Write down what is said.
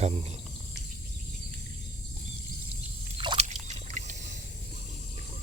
ครับนี่